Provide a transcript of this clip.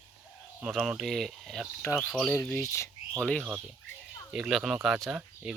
মোটামুটি একটা ফলের বীজ হলেই হবে। এগুলো এখনও কাঁচা।